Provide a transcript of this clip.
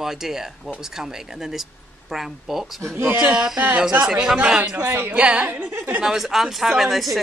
Idea what was coming, and then this brown box, wooden box. Yeah, I bet. I was like, come round. Yeah, and I was untabbing. They said,